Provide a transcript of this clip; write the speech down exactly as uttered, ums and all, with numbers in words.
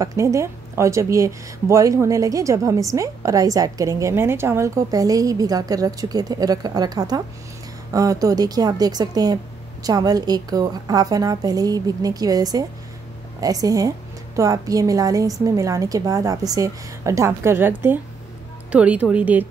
पकने दें और जब ये बॉईल होने लगे, जब हम इसमें राइस ऐड करेंगे। मैंने चावल को पहले ही भिगा कर रख चुके थे रख रखा था। तो देखिए, आप देख सकते हैं, चावल एक half an hour पहले ही भीगने की वजह से ऐसे हैं। तो आप ये मिला लें। इसमें मिलाने के बाद आप इसे ढाँप कर रख दें थोड़ी थोड़ी देर।